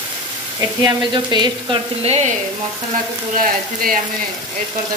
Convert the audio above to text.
ଏଠି ଆମେ ଯେଉଁ ପେଷ୍ଟ କରିଥିଲେ ମସଲାକୁ ପୁରା ଏଥିରେ ଆମେ ଏଡ଼୍ କରିଦେବା।